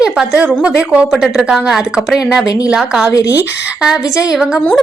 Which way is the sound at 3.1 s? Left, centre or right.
Left.